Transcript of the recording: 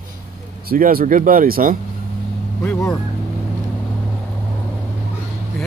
So you guys were good buddies, huh? We were. We